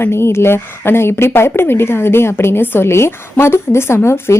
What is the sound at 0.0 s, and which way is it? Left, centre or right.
Speech, left.